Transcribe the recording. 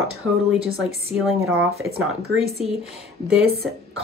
Totally just like sealing it off. It's not greasy. This